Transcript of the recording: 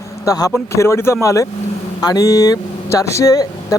तर हा पण खेरवाडीचा माल आहे आणि 400.